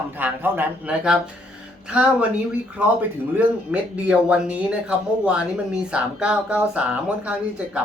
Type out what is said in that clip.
ทางเท่านั้นนะครับ ถ้าวันนี้วิเคราะห์ไปถึงเรื่องเม็ดเดียววันนี้นะครับ เมื่อวานนี้มันมี 3993 ค่อนข้างที่จะกลับ